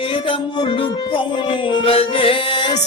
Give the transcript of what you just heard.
తీరములు పొంగజేసి.